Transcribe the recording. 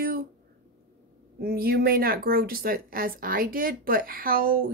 You may not grow just like as I did, but how